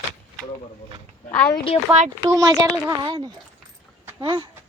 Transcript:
બરોબર બરોબર. આ વિડીયો પાર્ટ 2 માં ચાલુ થાય ને? હા.